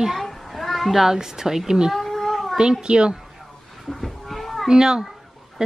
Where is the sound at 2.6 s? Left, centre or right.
Right.